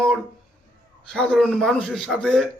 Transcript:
সাধারণ মানুষের সাথে।